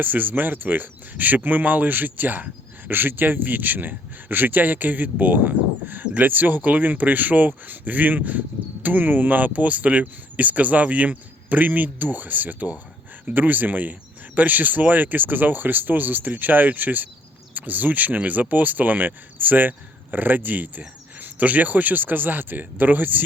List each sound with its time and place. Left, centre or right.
0.0 s speech: right